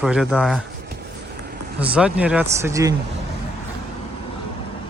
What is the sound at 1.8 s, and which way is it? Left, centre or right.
Speech, centre.